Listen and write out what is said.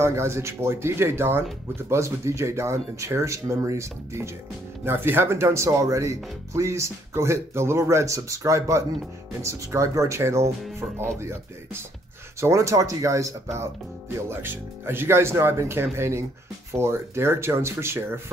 On, guys? It's your boy DJ Don with the Buzz with DJ Don and Cherished Memories DJ. Now, if you haven't done so already, please go hit the little red subscribe button and subscribe to our channel for all the updates. So I want to talk to you guys about the election. As you guys know, I've been campaigning for Derek Jones for sheriff.